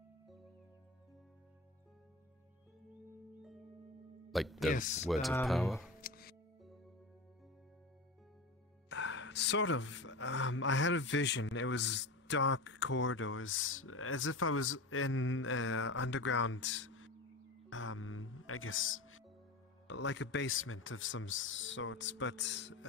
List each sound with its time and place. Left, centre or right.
4.3 s speech: centre
4.7 s speech: left
5.0 s a sound: centre
5.9 s music: left
8.8 s speech: left